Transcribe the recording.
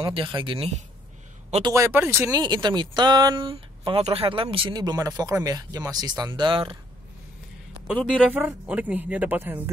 Banget ya kayak gini. Untuk wiper di sini intermittent, pengatur headlamp di sini belum ada fog lamp ya, dia masih standar. Untuk di driver unik nih, dia dapat hand.